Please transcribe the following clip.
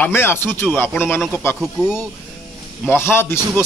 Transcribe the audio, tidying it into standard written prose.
ଆମେ ଆସୁଛୁ ଆପଣମାନଙ୍କ ପାଖକୁ ମହାବିଷୁବ।